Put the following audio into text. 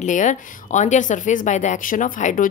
Layer on their surface by the action of hydrogen.